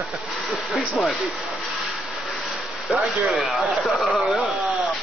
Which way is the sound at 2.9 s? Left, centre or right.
Right.